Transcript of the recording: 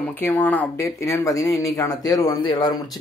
முக்கியமான அப்டேட் என்னென்னு பார்த்தீங்கன்னா, இன்றைக்கான தேர்வு வந்து எல்லோரும் முடிச்சு.